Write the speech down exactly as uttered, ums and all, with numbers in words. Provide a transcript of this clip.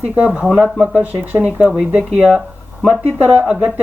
ಭಾವನಾತ್ಮಕ, ಶೈಕ್ಷಣಿಕ, ವೈದ್ಯಕೀಯ ಮತ್ತಿತರ ಅಗತ್ಯ.